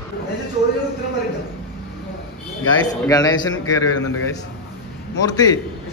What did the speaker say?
Guys, Ganesan കയറി വരുന്നുണ്ട് guys. മൂർത്തി.